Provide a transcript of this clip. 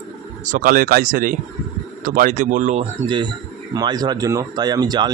সকালে কাজ সেরে তো বাড়িতে বললো যে মাছ ধরার জন্য, তাই আমি জাল।